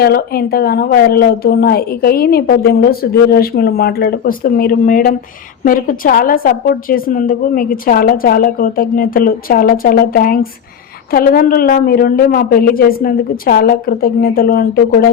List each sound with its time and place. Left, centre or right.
0.0 s a woman's voice: left